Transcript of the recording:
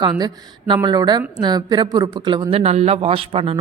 உட்காந்து நம்மளோட பிறப்புறுப்புகளை வந்து நல்லா வாஷ் பண்ணணும்.